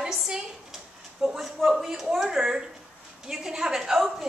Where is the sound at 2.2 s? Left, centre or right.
Centre.